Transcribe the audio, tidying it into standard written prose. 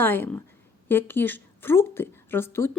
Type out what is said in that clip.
Які ж фрукти ростуть.